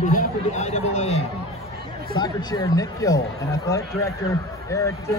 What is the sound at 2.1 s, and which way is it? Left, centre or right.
Speech, centre.